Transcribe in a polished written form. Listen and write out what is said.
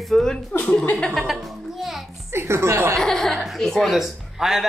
Food? Yes. Record this. I have.